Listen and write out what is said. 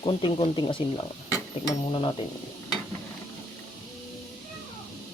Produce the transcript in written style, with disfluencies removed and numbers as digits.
Konting-konting asin lang. Tikman muna natin.